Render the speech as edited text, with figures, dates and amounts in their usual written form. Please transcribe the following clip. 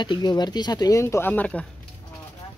Tiga berarti satunya untuk Amar kah?